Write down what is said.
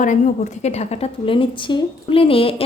আর আমি ওপর থেকে ঢাকাটা তুলে নিচ্ছি। তুলে নিয়ে।